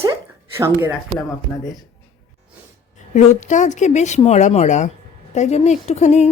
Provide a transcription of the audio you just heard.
সঙ্গে রাখলাম আপনাদের। রোদটা আজকে বেশ মরা মরা, তাই জন্য একটুখানি।